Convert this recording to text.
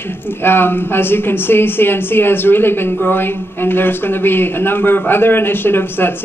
As you can see, CNC has really been growing, and there's going to be a number of other initiatives that